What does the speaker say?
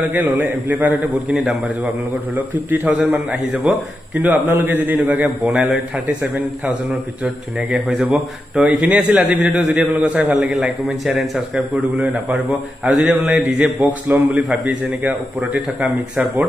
আপোনালোকে ল'লে এম্প্লিফায়াৰ সৈতে বহুতখিনি দাম বাঢ়ি যাব, আপোনালোকৰ ধৰি লওক 50,000 মান আহি যাব। কিন্তু আপোনালোকে যদি এনেকুৱাকৈ বনাই লয়, 37,000ৰ ভিতৰত ধুনীয়াকৈ হৈ যাব। তো এইখিনি আছিল আজি ভিডিঅ'টো। যদি আপোনালোকৰ চাই ভাল লাগে, like, comment, share and subscribe কৰি দিবলৈ নাপাহৰিব। আৰু যদি আপোনালোকে ডিজে বক্স ল'ম বুলি ভাবি আছে, এনেকৈ ওপৰতে থকা মিক্সাৰ বৰ্ড।